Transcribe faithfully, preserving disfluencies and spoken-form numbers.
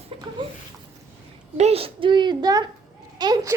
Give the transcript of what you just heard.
Beş duyudan en çok.